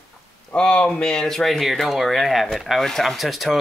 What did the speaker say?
Oh man, it's right here. Don't worry, I have it. I'm just totally.